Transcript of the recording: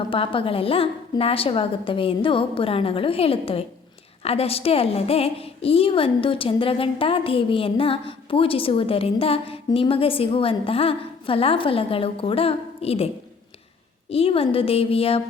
ಪಾಪಗಳೆಲ್ಲ ನಾಶವಾಗುತ್ತವೆ ಎಂದು ಪುರಾಣಗಳು ಹೇಳುತ್ತವೆ. ಅದಷ್ಟೇ ಅಲ್ಲದೆ ಈ ಒಂದು ಚಂದ್ರಘಂಟಾ ದೇವಿಯನ್ನು ಪೂಜಿಸುವುದರಿಂದ ನಿಮಗೆ ಸಿಗುವಂತಹ ಫಲಾಫಲಗಳು ಕೂಡ ಇದೆ. ಈ ಒಂದು ದೇವಿಯ.